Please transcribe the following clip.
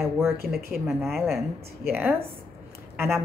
I work in the Cayman Island, yes, and I'm